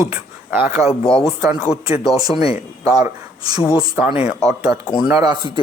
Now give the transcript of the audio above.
একা অবস্থান করছে দশমে, তার শুভ স্থানে, অর্থাৎ কন্যা রাশিতে।